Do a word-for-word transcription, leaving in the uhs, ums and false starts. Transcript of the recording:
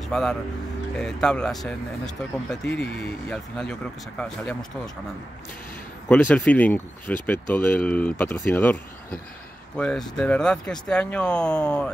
Va a dar eh, tablas en, en esto de competir y, y al final yo creo que saca, salíamos todos ganando. ¿Cuál es el feeling respecto del patrocinador? Pues de verdad que este año.